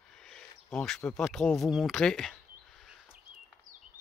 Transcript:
Bon, je peux pas trop vous montrer.